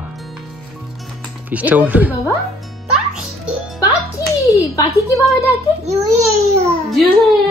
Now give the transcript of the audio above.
পিসটা বাবা পাখি, পাখি কিভাবে ডাকে?